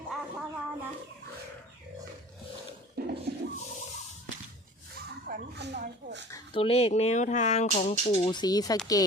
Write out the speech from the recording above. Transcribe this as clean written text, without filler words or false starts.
อาคามานะ ของขวัญคนน้อยโพด ตัวเลขแนวทางของปู่ศรีสะเก